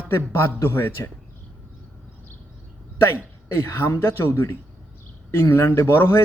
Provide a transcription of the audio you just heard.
বাধ্য হয়েছে। তাই এই হামজা চৌধুরী ইংল্যান্ডে বড় হয়ে।